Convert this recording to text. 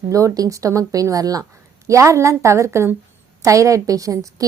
Floating, stomach pain வரலாம். யாரெல்லாம் தவிர்க்கணும்? Thyroid patients,